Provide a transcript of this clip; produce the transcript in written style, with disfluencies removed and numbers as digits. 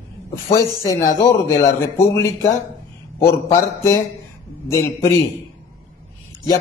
Fue senador de la República por parte del PRI. Y a